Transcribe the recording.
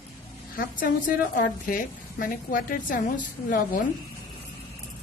Half চামচের অর্ধেক মানে কোয়ার্টার চামচ লবণ।